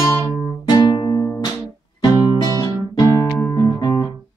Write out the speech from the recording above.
(no speech)